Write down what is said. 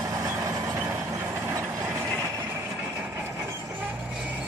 (no speech)